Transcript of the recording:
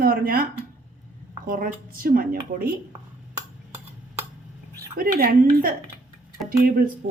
പറഞ്ഞാൽ കുറച്ച് മഞ്ഞൾപ്പൊടി, ഒരു 2 ടേബിൾ സ്പൂൺ.